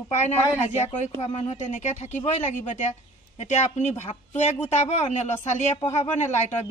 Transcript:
উপায় নাই, হাজিৰা কৰি খোৱা মানুহ তেনেকৈ থাকিবই লাগিব। এতিয়া আপুনি ভাতটোৱে গোটাব নে ল'ৰা ছোৱালীয়ে পঢ়াব নে লাইটৰ?